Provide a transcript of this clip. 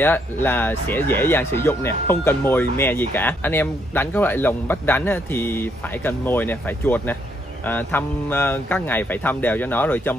Là sẽ dễ dàng sử dụng nè, không cần mồi mè gì cả. Anh em đánh các loại lồng bắt rắn thì phải cần mồi nè, phải chuột nè, thăm các ngày phải thăm đều cho nó rồi châm.